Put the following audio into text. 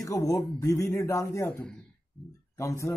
को वोट बीवी ने डाल दिया तो काउंसलर।